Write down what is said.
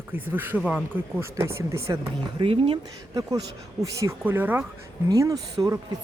Такий з вишиванкою коштує 72 гривні. Також у всіх кольорах мінус 40%.